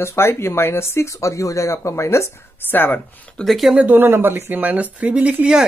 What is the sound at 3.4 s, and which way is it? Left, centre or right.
Speech, centre.